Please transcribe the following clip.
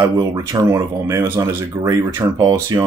I will return one of them. Amazon has a great return policy on.